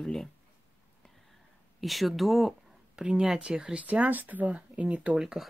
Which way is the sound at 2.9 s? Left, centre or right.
Centre.